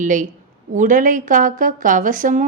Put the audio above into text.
இல்லை. உடலைக் காக்கக் கவசமும்.